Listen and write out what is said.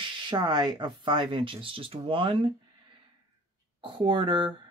Shy of 5 inches, just 1/4.